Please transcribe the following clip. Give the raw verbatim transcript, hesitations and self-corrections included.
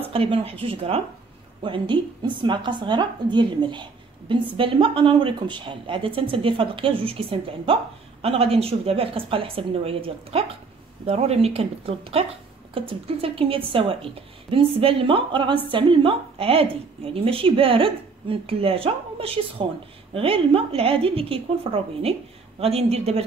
تقريبا واحد جوج غرام، وعندي نص معلقه صغيرة ديال الملح. بالنسبة للماء أنا نوريكم شحال. عادة تندير في هذا القياس جوج كيسان د العنبه. أنا غادي نشوف دابا كتبقى على حسب النوعية ديال الدقيق، ضروري ملي كنبدلوا الدقيق كتبدل حتى كمية السوائل. بالنسبة للماء راه غنستعمل الماء عادي، يعني ماشي بارد من الثلاجة وماشي سخون، غير الماء العادي اللي كيكون في الروبيني. غادي ندير دابا.